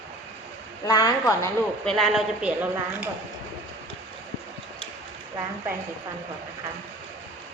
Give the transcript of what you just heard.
ล้างก่อนนะลูก เวลาเราจะเปลี่ยนเราล้างก่อน ล้างแปรงสีฟันก่อนนะคะ